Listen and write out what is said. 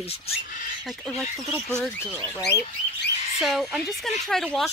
Like the little bird girl, right? So I'm just going to try to walk.